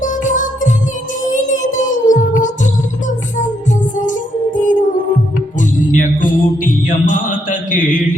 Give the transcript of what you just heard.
ವ್ಯಾಘ್ರನೆ ನೀನೆ ಬೆಲ್ಲವ ತುಂಡು ಸಂತಸದಿಂದಿರು. ಪುಣ್ಯಕೋಟಿಯ ಮಾತ ಕೇಳಿ.